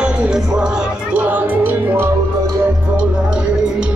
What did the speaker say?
Une fois, toi et moi, aux baguettes pour la vie.